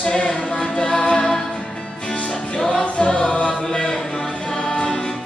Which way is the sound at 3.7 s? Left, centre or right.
Left.